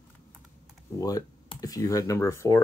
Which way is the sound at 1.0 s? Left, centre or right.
Centre.